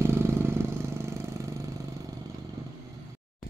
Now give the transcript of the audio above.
(no speech)